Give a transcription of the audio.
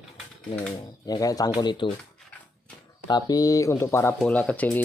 Nih, yang kayak cangkul itu. Tapi untuk parabola kecil